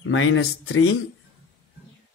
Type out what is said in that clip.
-3.